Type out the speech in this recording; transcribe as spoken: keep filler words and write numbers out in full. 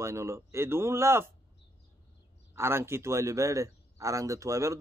নলো এই দুন লাভ আরাং কি তুয়াইলে বেড়ে আরাং দে তুয়াইবার।